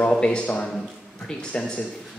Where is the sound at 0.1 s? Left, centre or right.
Centre.